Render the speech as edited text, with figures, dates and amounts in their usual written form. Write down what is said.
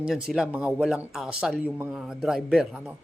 Sila, mga walang asal yung mga driver, ano.